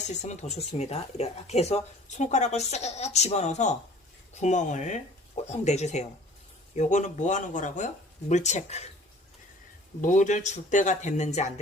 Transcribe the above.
수 있으면 더 좋습니다. 이렇게 해서 손가락을 쑥 집어넣어서 구멍을 꼭 내주세요. 요거는 뭐 하는 거라고요? 물 체크. 물을 줄 때가 됐는지 안